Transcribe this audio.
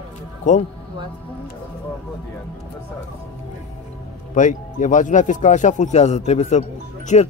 Cum? Păi, evaziunea fiscală așa funcționează, trebuie să ceri.